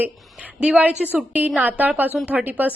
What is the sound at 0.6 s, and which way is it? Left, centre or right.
Speech, right.